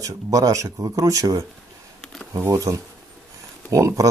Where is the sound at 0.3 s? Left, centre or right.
Right.